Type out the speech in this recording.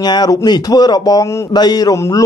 រូបនេះធ្វើរបងដីរំ